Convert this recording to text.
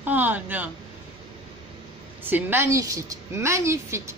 Oh non. C'est magnifique, magnifique.